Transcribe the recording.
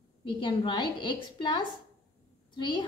We can write x plus 3.